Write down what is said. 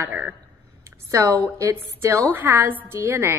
So it still has DNA.